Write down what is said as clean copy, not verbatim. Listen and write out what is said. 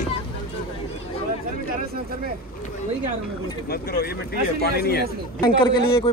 मत करो, ये मिट्टी है, पानी नहीं है। टैंकर के लिए कोई।